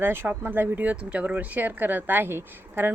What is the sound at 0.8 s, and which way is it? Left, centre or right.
A woman's voice, right.